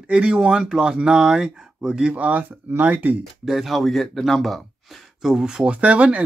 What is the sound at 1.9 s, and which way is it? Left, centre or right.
Speech, right.